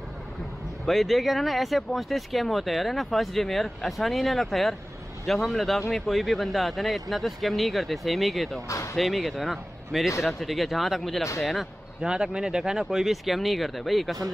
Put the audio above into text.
भाई देख यार ना, ऐसे पहुंचते स्कैम होता है यार, है ना, फर्स्ट डे में यार, अच्छा नहीं ना लगता यार। जब हम लद्दाख में कोई भी बंदा आता है ना, इतना तो स्कैम नहीं करते, सही में कहता हूँ, सही में कहता हूँ ना मेरी तरफ से, ठीक है, जहाँ तक मुझे लगता है ना, जहाँ तक मैंने देखा है ना, कोई भी स्कैम नहीं करता है भाई, कसम से।